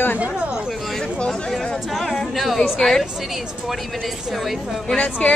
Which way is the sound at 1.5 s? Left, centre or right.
Centre.